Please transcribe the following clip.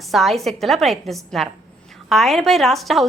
సాయశక్తులా ప్రయత్నిస్తున్నారు. ఆయనపై రాష్ట్ర